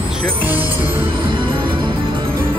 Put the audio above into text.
Shit.